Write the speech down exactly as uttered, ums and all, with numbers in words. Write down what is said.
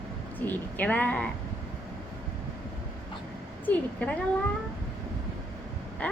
ചിരിക്കടാ, ചിരിക്കട കള്ളാ.